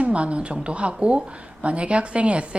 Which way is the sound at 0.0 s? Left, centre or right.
Right.